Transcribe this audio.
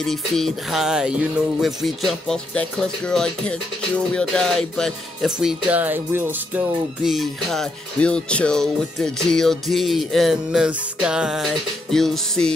80 feet high. You know, if we jump off that cliff, girl, I catch you, we'll die. But if we die, we'll still be high. We'll chill with the G.O.D. in the sky. You'll see.